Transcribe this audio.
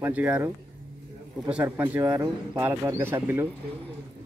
సర్పంచ్ గారు, ఉప సర్పంచ్ వారు, పాలకవర్గ సభ్యులు.